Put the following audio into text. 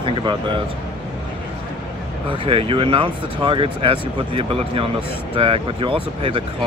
Think about that. Okay, you announce the targets as you put the ability on the stack, but you also pay the cost.